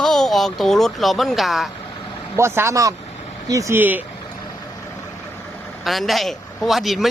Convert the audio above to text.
เฮาออกตัวรถเรามันก็ บ่สามารถที่สิ อันนั้นได้ เพราะว่าดินมัน